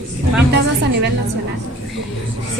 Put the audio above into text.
Invitados a nivel nacional.